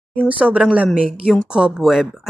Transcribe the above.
Yung sobrang lamig, yung cobweb.